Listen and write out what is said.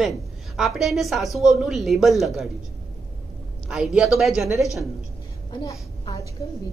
આપણે એને સાસુ વહુનું લેબલ લગાડ્યું છે. આઈડિયા તો બે જનરેશનનું છે. અને આજકાલ.